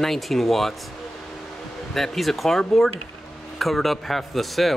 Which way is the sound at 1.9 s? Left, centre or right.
Centre.